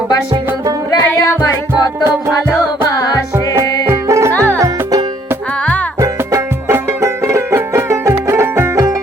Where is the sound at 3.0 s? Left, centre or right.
Left.